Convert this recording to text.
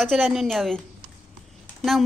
Chula nu neo in. Nang.